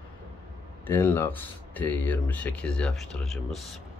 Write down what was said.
Denlax T28 yapıştırıcımız.